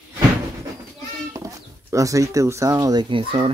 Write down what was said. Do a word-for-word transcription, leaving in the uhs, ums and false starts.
Aceite usado de que sobra.